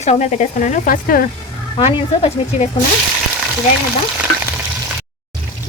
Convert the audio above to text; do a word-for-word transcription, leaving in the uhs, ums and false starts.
Stove మీద పెట్టేసుకున్నాను. First onions, పచ్చిమిర్చి వేసుకున్నాను. ఇవి వేగనిద్దాం.